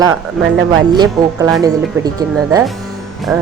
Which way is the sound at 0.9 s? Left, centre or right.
Centre.